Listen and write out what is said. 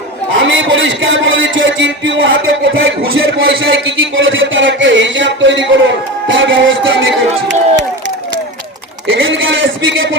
আমি পরিষ্কার বলে দিচ্ছি, ওই চিন্টু মাহাতো কোথায় ঘুষের পয়সায় কি কি করেছে তার একটা হিসাব তৈরি করুন, তার ব্যবস্থা আমি করছি। এখানকার এসপি কে।